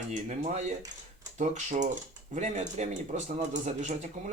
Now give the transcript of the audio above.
Немає. Так що время от времени просто надо заряджати акумулятор.